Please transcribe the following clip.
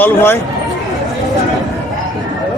Solve হয়।